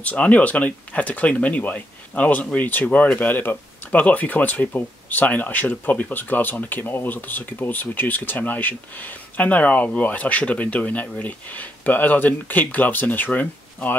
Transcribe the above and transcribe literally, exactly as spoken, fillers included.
I knew I was gonna have to clean them anyway, and I wasn't really too worried about it, but, but I got a few comments from people saying that I should have probably put some gloves on to keep my oils off the circuit boards to reduce contamination. And they are right, I should have been doing that really. But as I didn't keep gloves in this room, I